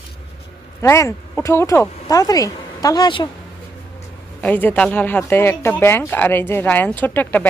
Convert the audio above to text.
Ryan উঠো উঠো তাড়াতাড়ি, তালহা আসো। এই যে তালহার হাতে একটা ব্যাংক, আর এই যে রায়ান ছোট্ট একটা।